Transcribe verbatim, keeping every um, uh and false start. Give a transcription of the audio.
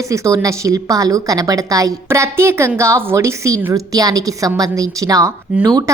శిల్పాలు కనబడతాయి. ప్రత్యేకంగా ఒడిస్సీ నృత్యానికి సంబంధించిన నూట.